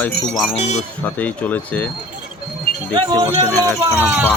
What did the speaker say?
খুব আনন্দের সাথেই চলেছে। দেখতে পাচ্ছেন এক একখানা।